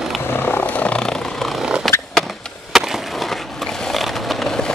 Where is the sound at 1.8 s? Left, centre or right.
Centre.